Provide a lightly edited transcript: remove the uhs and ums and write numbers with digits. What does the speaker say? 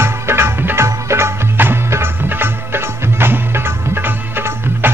(no speech)